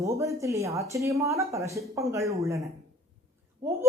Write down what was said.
கோபுரத்திலே ஆச்சரியமான பல சிற்பங்கள் உள்ளன. ஒவ்வொரு